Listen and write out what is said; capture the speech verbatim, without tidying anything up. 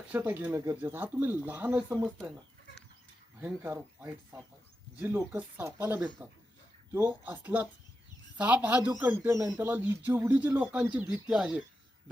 दक्षता घेणं गरजेचं. हा तुम्ही लहान आहे समजताय ना, भयंकर वाईट साप आहे. जी लोक सापाला भेटतात तो असलाच साप. हा जो कंटेन आहे त्याला जेवढी जी लोकांची भीती आहे.